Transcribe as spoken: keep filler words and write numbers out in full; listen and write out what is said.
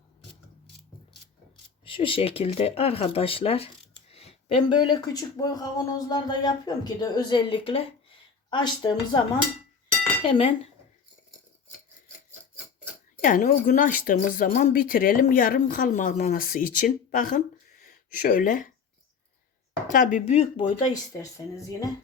Şu şekilde arkadaşlar. Ben böyle küçük boy kavanozlarda yapıyorum ki de özellikle açtığım zaman hemen, yani o gün açtığımız zaman bitirelim, yarım kalmaması için. Bakın şöyle. Tabi büyük boyda isterseniz yine.